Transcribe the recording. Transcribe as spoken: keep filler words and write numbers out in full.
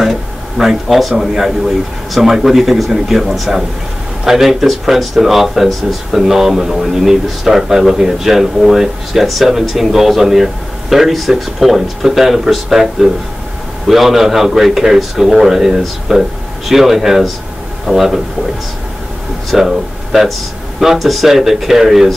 Ranked also in the Ivy League. So, Mike, what do you think is going to give on Saturday? I think this Princeton offense is phenomenal, and you need to start by looking at Jen Hoy. She's got seventeen goals on the year, thirty-six points. Put that in perspective. We all know how great Carrie Scalora is, but she only has eleven points. So that's not to say that Carrie is